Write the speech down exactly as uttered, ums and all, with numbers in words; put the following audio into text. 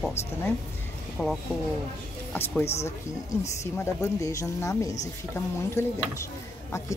Posta, né? Eu coloco as coisas aqui em cima da bandeja na mesa e fica muito elegante. Aqui.